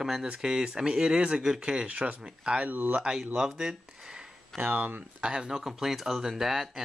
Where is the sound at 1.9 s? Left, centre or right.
Right.